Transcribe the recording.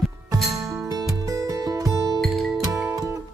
(no speech)